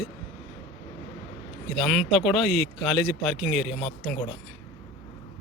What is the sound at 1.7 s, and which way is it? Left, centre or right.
Speech, centre.